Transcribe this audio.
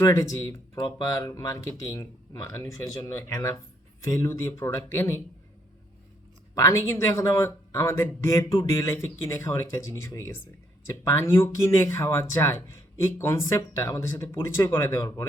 Strategy, proper marketing, মানুষের জন্য enough value দিয়ে প্রোডাক্ট এনে পানি কিন্তু এখন আমাদের day to day লাইফে কিনে খাওয়ার একটা জিনিস হয়ে গেছে, যে পানিও কিনে খাওয়া যায়, এই কনসেপ্টটা আমাদের সাথে পরিচয় করে দেওয়ার পরে।